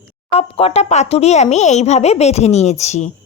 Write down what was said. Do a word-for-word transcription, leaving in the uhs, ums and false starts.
সব কটা পাতুরি আমি এইভাবে বেঁধে নিয়েছি।